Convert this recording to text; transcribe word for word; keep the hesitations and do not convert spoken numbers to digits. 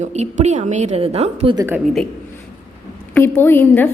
இப்படி அமைகிறது தான் புது கவிதை. இப்போது இந்த.